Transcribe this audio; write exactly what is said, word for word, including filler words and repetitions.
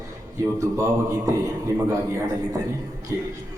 ಈ ಒಂದು ಭಾವಗೀತೆ ನಿಮಗಾಗಿ ಹಾಡಲಿದ್ದೇನೆ, ಕೇಳಿ.